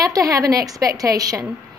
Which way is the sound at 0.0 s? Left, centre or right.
Right.